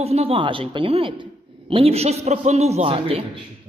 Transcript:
Повноважень, понімаєте? Мені б щось пропонувати. Це ви так вважаєте.